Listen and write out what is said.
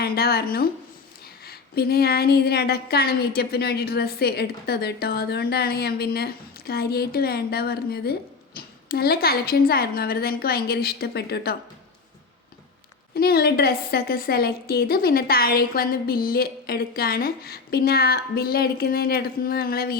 വേണ്ട പറഞ്ഞു. പിന്നെ ഞാൻ ഇതിനിടക്കാണ് മീറ്റപ്പിന് വേണ്ടി ഡ്രസ്സ് എടുത്തത് കേട്ടോ. അതുകൊണ്ടാണ് ഞാൻ പിന്നെ കാര്യമായിട്ട് വേണ്ട പറഞ്ഞത്. നല്ല കളക്ഷൻസ് ആയിരുന്നു അവരത്, എനിക്ക് ഭയങ്കര ഇഷ്ടപ്പെട്ടു കേട്ടോ. പിന്നെ ഞങ്ങൾ ഡ്രസ്സൊക്കെ സെലക്ട് ചെയ്ത് പിന്നെ താഴേക്ക് വന്ന് ബില്ല് എടുക്കുകയാണ്. പിന്നെ ആ ബില്ല് അടിക്കുന്നതിന്റെ അടുത്ത് നിന്ന് ഞങ്ങളെ.